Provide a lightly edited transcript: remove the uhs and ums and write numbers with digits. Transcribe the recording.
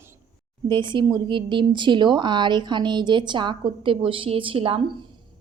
দেশি মুরগির ডিম ছিল। আর এখানে এই যে চা করতে বসিয়েছিলাম।